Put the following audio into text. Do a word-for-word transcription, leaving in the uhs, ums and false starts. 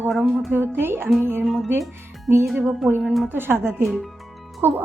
গরম হতে হতেই আমি এর মধ্যে দিয়ে দেবো পরিমাণ মতো সাদা তেল। খুব।